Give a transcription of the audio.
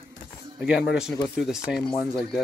Again, we're just going to go through the same ones like this.